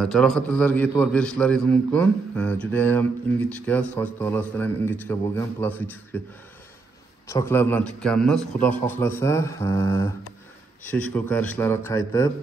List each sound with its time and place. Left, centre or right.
0.0 s a man's voice: centre
7.2 s a man's voice: centre